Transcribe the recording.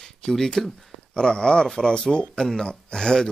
كيولي الكلب راه عارف راسو ان هادو.